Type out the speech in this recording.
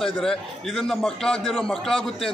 ಇದ್ದಾರೆ. ಇದರಿಂದ ಮಕ್ಕಳಾಗದಿರೋ ಮಕ್ಕಳಾಗುತ್ತೆ.